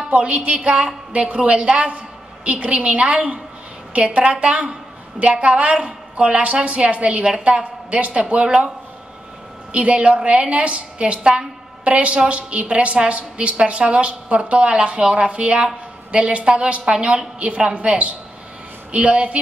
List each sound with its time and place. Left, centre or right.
0.1 s a woman's voice: right
9.7 s a woman's voice: right